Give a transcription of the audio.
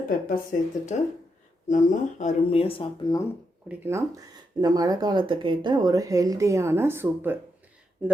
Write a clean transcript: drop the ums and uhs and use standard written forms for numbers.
Pepper சேர்த்துட்டு நம்ம அருமையாக சாப்பிட்லாம், குடிக்கலாம். இந்த மழை காலத்துக்கு ஏற்ற ஒரு ஹெல்த்தியான சூப்பு. இந்த.